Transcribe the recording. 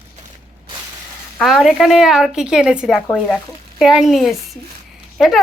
আর এখানে আর কী কী এনেছি দেখো, এই দেখো ট্যাং নিয়ে এসেছি। এটা।